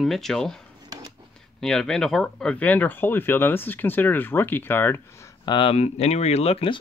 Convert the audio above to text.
Mitchell. And you got Evander Holyfield. Now this is considered his rookie card. Anywhere you look, and this